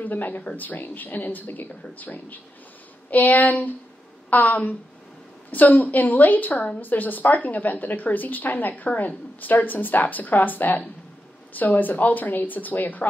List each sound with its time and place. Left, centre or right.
0.0 s a woman's voice: left